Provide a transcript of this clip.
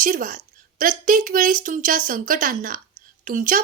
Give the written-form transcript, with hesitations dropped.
आशीर्वाद प्रत्येक वेळेस तुमच्या संकटांना तुमच्या.